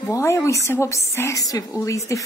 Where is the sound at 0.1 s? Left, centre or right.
Left.